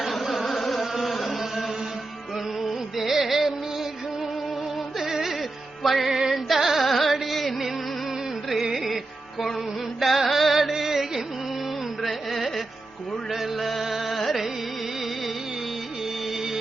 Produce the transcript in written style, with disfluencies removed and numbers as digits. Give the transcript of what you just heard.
கொண்டே மிகுந்து வண்டாடி நின்று கொண்டாடுகின்ற குழலாரை.